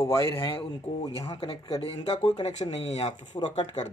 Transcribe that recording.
Wire हैं उनको यहाँ कनेक्ट कर दें, इनका कोई कनेक्शन नहीं है, यहाँ पे पूरा कट कर।